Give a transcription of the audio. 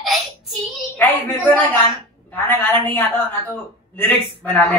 Guys मेरे को ना गाना गाना नहीं आता और ना तो लिरिक्स बनाने।